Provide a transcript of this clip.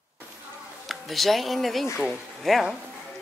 We zijn in de winkel, ja.